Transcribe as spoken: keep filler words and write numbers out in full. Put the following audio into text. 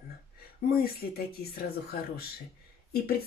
Мысли такие сразу хорошие. И